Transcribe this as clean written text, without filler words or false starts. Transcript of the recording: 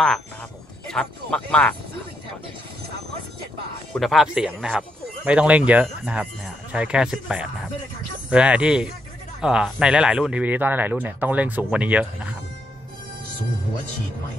ากนะครับผมชัดมากๆตอนนี้ คุณภาพเสียงนะครับ ไม่ต้องเร่งเยอะนะครับใช้แค่ 18 นะครับ ในที่ ในหลาย ๆ รุ่นทีวีดิจิตอลหลายๆรุ่นเนี่ยต้องเร่งสูงกว่านี้เยอะนะครับ สู่หัวฉีดใหม่